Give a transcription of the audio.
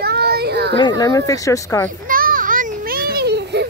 Let me fix your scarf. No, on me.